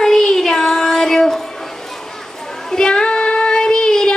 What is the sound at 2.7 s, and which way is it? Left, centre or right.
Child singing, centre.